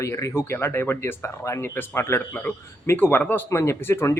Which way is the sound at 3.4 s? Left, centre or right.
Left.